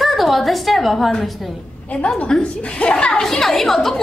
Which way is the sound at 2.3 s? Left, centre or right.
Centre.